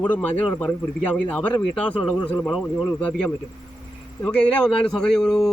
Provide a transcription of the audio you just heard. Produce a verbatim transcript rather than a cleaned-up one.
മഞ്ഞൾ പറമ്പിൽ പിടിപ്പിക്കാമെങ്കിൽ അവരുടെ വീട്ടാവശ്യമുള്ള ഒരു വളം ഞങ്ങൾ ഉൽപ്പാദിപ്പിക്കാൻ പറ്റും. നമുക്ക് എതിരെ വന്നാലും സംഗതി ഒരു.